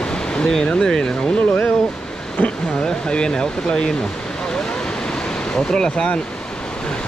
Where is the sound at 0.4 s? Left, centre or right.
Centre.